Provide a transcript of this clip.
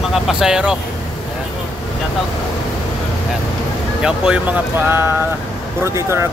Mga pasahero. Ayan. Shout out. Ayan. Yan po yung mga puro dito na.